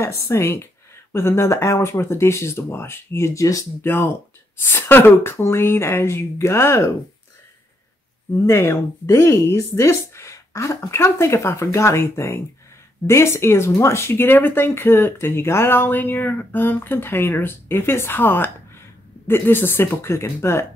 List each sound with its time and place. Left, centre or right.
0.0 s speech: left
3.8 s speech: left
8.4 s speech: left